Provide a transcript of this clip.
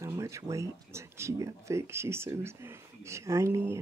So much weight she got fixed. She's so shiny.